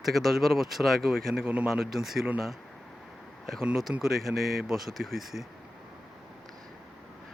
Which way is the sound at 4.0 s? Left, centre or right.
Centre.